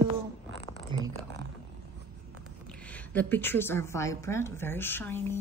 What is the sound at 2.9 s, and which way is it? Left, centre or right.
A woman's voice, centre.